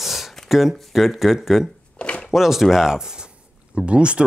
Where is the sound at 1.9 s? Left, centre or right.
Left.